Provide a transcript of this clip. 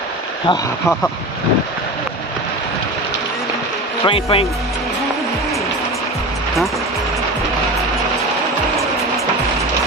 Train, train. Huh?